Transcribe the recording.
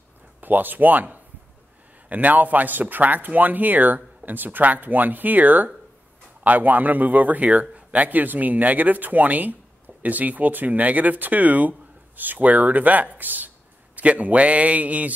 plus 1. And now if I subtract 1 here and subtract 1 here, I'm going to move over here. That gives me negative 20 is equal to negative 2 square root of x. It's getting way easier.